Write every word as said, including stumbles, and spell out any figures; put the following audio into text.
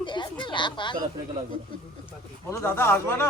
বলো দাদা আসবে না।